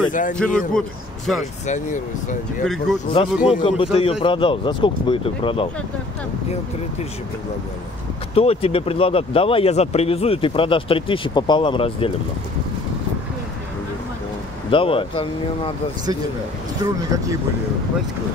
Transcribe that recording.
Целый год, Саш. Теперь год. За сколько бы ты ее продал? За сколько бы ты ее продал? Мне 3000 предлагали. Кто тебе предлагал? Давай я завтра привезу, и ты продашь 3000, пополам разделим, нахуй. Давай. Это мне надо с этими струны какие были? Пластиковые?